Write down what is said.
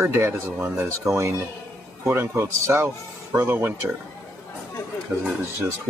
Her dad is the one that is going quote-unquote south for the winter, because it is just